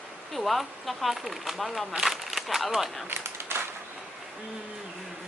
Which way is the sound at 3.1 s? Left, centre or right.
Right.